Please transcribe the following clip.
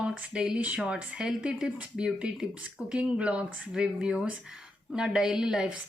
Daily shorts, healthy tips, beauty tips, cooking vlogs, reviews, నా daily life.